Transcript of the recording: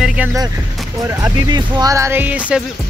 के अंदर। और अभी भी फुहार आ रही है, इससे।